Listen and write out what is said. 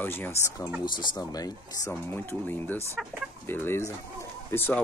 As camuças também, que são muito lindas, beleza? Pessoal,